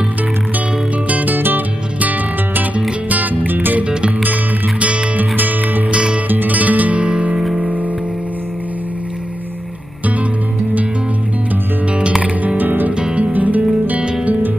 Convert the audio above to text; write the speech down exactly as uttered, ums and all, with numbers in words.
(no speech)